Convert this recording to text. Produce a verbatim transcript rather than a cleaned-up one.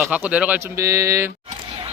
갖고 내려갈 준비.